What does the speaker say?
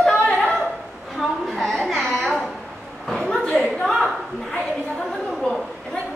Nơi rồi đó. Không thể nào. Em nói thiệt đó. Nãy em đi theo thám thính con rùa, em thấy.